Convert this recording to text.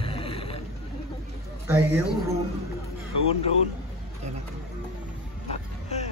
Tay yếu run. Run run.